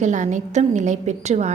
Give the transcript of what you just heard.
அனைத்தும் நிலை பெற்று.